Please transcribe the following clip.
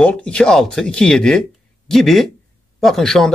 Volt, 2.6, 2.7 gibi. Bakın şu anda.